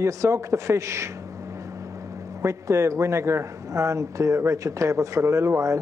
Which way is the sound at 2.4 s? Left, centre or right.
Right.